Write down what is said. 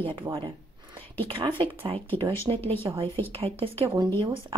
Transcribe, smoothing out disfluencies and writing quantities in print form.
Wurde. Die Grafik zeigt die durchschnittliche Häufigkeit des Gerundios